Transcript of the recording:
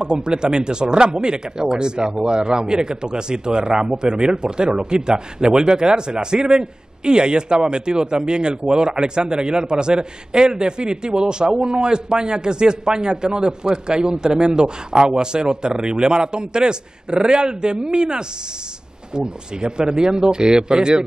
Completamente solo. Ramos, mire qué bonita jugada de Ramos. Mire qué toquecito de Ramos, pero mire el portero lo quita, le vuelve a quedar, se la sirven. Y ahí estaba metido también el jugador Alexander Aguilar para hacer el definitivo 2-1. España que sí, España que no. Después cayó un tremendo aguacero terrible. Maratón 3, Real de Minas 1. Sigue perdiendo. Sigue perdiendo.